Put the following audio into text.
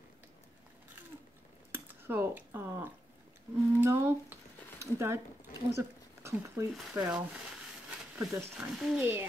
So, no, that was a complete fail for this time. Yeah.